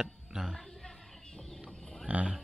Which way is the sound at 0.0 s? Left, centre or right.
Centre.